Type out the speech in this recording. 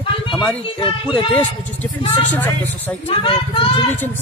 हमारी पूरे देश में जिस different sections of the society है, डिफरेंट रिलीजन।